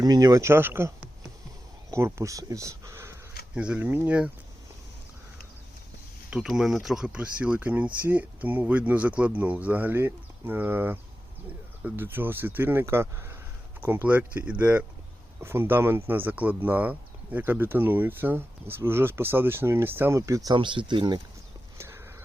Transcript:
Алюмінієва чашка, корпус із алюмінія. Тут у мене трохи просіли камінці, тому видно закладну. Взагалі до цього світильника в комплекті йде фундаментна закладна, яка бетонується вже з посадочними місцями під сам світильник.